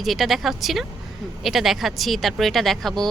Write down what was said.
যেটা দেখাচ্ছি না, এটা দেখাচ্ছি, তারপর এটা দেখাবো।